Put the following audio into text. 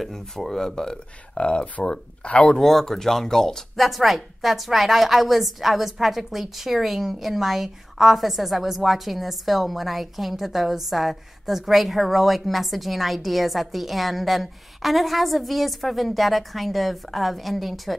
For Howard Roark or John Galt. That's right. That's right. I was practically cheering in my office as I was watching this film when I came to those great heroic messaging ideas at the end, and it has a V is for Vendetta kind of ending to it.